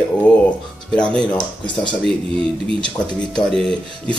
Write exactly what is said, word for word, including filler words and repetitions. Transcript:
O sperando di no, questa cosa di, di vincere quattro vittorie di.